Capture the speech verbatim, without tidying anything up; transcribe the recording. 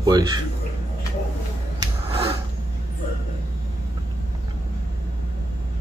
كويس.